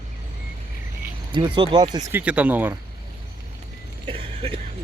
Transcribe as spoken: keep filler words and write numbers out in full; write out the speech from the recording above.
дев'ятсот двадцять, скільки там номер?